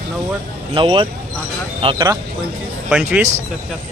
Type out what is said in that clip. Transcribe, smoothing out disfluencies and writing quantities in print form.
90. 90. 11. 11. 25. 25. 77.